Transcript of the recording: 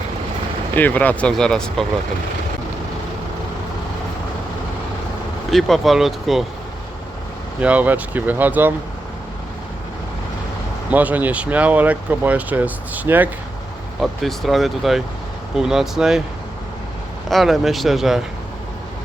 I wracam zaraz z powrotem. I powolutku jałóweczki wychodzą. Może nie śmiało lekko, bo jeszcze jest śnieg od tej strony tutaj północnej, ale myślę, że